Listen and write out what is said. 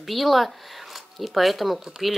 Сбила, и поэтому купили.